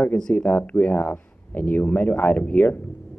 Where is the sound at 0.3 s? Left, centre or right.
Left.